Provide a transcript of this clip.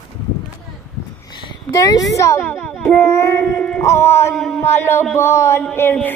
There's a burn on Malabon in.